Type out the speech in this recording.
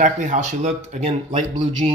Exactly how she looked. Again, light blue jeans.